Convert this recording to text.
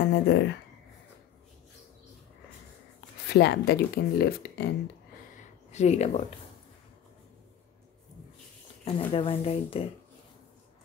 Another flap that you can lift and read about. Another one right there.